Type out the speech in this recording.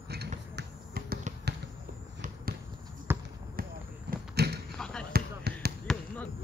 이거.